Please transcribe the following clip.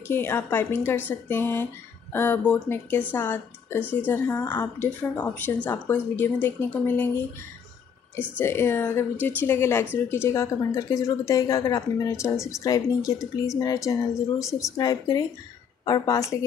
कि आप पाइपिंग कर सकते हैं बोट नेक के साथ। इसी तरह आप डिफरेंट ऑप्शंस आपको इस वीडियो में देखने को मिलेंगी। इस अगर वीडियो अच्छी लगे लाइक ज़रूर कीजिएगा, कमेंट करके ज़रूर बताइएगा। अगर आपने मेरा चैनल सब्सक्राइब नहीं किया तो प्लीज़ मेरा चैनल ज़रूर सब्सक्राइब करें और पास लगे।